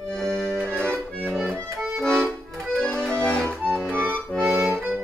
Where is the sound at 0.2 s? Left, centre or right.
Centre.